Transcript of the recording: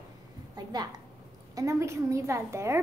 Like that. And then we can leave that there.